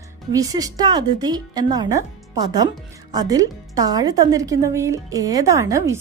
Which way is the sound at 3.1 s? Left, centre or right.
Centre.